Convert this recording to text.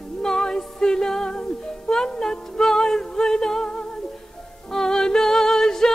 مع السلال ولا اتبع الظلال على.